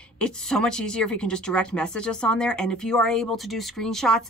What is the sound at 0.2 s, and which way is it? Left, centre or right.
Speech, centre.